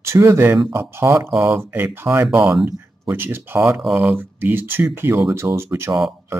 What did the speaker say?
Two of them are part of a pi bond, which is part of these two p orbitals, which are